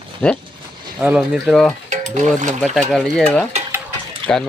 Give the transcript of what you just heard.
હે? હાલો મિત્રો, દૂધ ને બટાકા લઈ આવ્યા. કાનું.